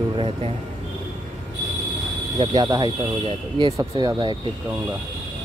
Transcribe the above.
दूर रहते हैं जब ज़्यादा हाइपर हो जाए तो। ये सबसे ज़्यादा एक्टिव कहूँगा।